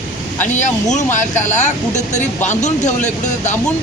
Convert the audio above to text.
आणि या मूळ मालकाला कुठेतरी बांधून ठेवलंय, कुठेतरी दाबून.